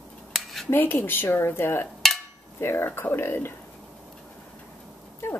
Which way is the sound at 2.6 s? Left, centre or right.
Left.